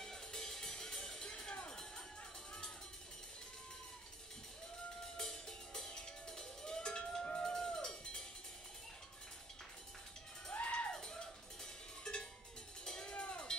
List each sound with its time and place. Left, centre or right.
0.0 s music: centre
5.1 s music: centre
7.4 s cowbell: centre
10.5 s music: left
10.9 s cowbell: centre
13.1 s a sound: left